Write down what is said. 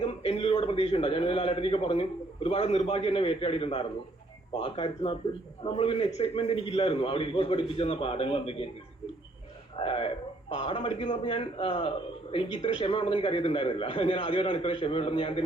എന്നിൽ ഒരുപാട് പ്രതീക്ഷയുണ്ടായി. ഞാൻ ലാലേട്ടനിക്ക് പറഞ്ഞു, ഒരുപാട് നിർഭാഗ്യം എന്നെ വേട്ടയാടിയിട്ടുണ്ടായിരുന്നു. അപ്പൊ ആ കാര്യത്തിനകത്ത് നമ്മൾ പിന്നെ എക്സൈറ്റ്മെന്റ് എനിക്കില്ലായിരുന്നു. അവിടെ ബിഗ് ബോസ് പഠിപ്പിച്ചെന്ന പാഠങ്ങൾ എന്തൊക്കെയായിരിക്കും? പാഠം പഠിക്കുന്ന ഞാൻ എനിക്ക് ഇത്ര ക്ഷമയുണ്ടെന്ന് എനിക്ക് അറിയത്തുണ്ടായിരുന്നില്ല. ഞാൻ ആദ്യമായിട്ടാണ് ഇത്ര ക്ഷമയുണ്ടെന്ന് ഞാൻ തന്നെ.